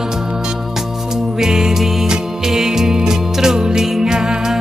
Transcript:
Fuweri ing Trowulan.